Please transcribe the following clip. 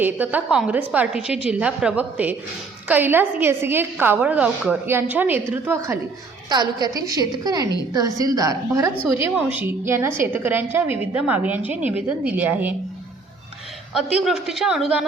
तथा काँग्रेस पार्टीचे जिल्हा प्रवक्ते कैलास येसगे कावळगावकर यांच्या नेतृत्वाखाली तालुक्यातील शेतकऱ्यांनी तहसीलदार भरत सूर्यवंशी यांना शेतकऱ्यांच्या विविध मागण्यांचे निवेदन दिले आहे. अतिवृष्टीच्या अनुदान.